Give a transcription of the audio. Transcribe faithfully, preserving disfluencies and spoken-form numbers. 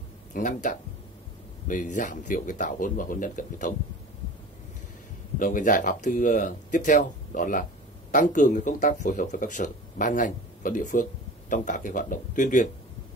Ngăn chặn để giảm thiểu cái tảo hôn và hôn nhân cận huyết thống. Rồi cái giải pháp thứ tiếp theo đó là tăng cường cái công tác phối hợp với các sở, ban ngành và địa phương trong các cái hoạt động tuyên truyền.